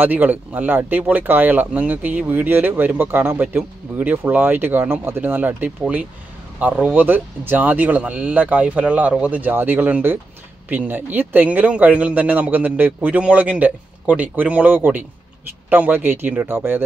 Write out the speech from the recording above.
ജാതികൾ നല്ല അടിപൊളി കായകള നിങ്ങൾക്ക് ഈ വീഡിയോയിൽ വരുമ്പോൾ കാണാൻ പറ്റും. വീഡിയോ ഫുള്ളായിട്ട് കാണും. അതിൽ നല്ല അടിപൊളി 60 ജാതികൾ, നല്ല കായ്ഫലമുള്ള 60 ജാതികളുണ്ട്. പിന്നെ ഈ തെങ്ങിലും കഴുങ്ങിലും തന്നെ നമുക്ക് എന്തുണ്ട്, കുരുമുളകിന്റെ കൊടി, കുരുമുളക് കൊടി ഇഷ്ടം പോലെ കയറ്റിയിട്ടുണ്ട് കേട്ടോ. അപ്പോൾ.